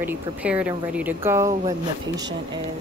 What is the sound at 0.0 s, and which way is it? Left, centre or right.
Speech, centre.